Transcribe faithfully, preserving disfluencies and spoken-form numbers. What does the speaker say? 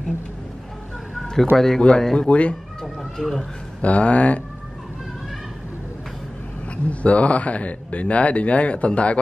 Cứ quay đi, cứ quay đi. Cúi cúi đi. Trong mặt chưa? Đấy. Rồi, đỉnh đấy, đỉnh đấy, mẹ thần thái quá.